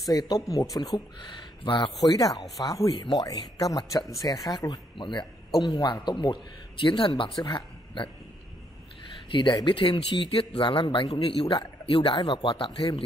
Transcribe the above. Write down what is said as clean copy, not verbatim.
Top 1 phân khúc và khuấy đảo phá hủy mọi các mặt trận xe khác luôn mọi người ạ. Ông hoàng top 1, chiến thần bảng xếp hạng. Đấy. Thì để biết thêm chi tiết giá lăn bánh cũng như ưu đãi và quà tặng thêm thì